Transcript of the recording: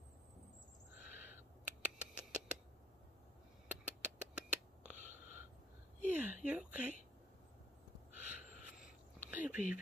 Yeah, you're okay. Hi, baby.